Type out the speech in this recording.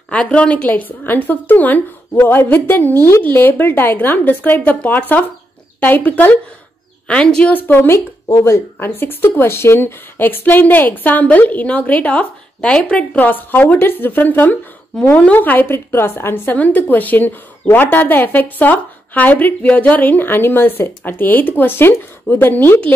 Agronic lights. And fifth one, with the neat label diagram, describe the parts of typical angiospermic ovule. And sixth question, explain the example inaugurate of dihybrid cross, how it is different from monohybrid cross. And seventh question, what are the effects of hybrid vigor in animals? At the eighth question, with the neat